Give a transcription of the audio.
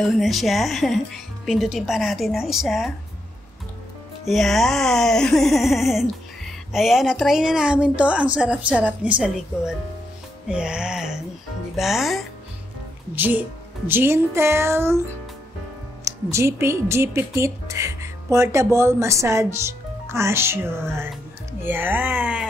Na siya. Pindutin pa natin ng isa. Ayan. Ayan, na-try na namin to. Ang sarap-sarap niya sa likod. Ayan. Di ba? Gintel GP Petit Portable Massage Cushion. Ayan.